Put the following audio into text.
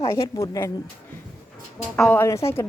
เฮ็ดบุญนั่น เอาใส่กระ